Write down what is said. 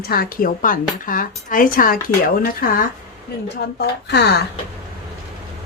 ชาเขียวปั่นนะคะ ใช้ชาเขียวนะคะ1ช้อนโต๊ะค่ะ